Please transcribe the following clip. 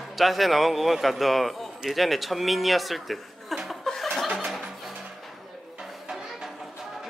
짜세 나온 거 보니까 너 예전에 천민이었을 듯.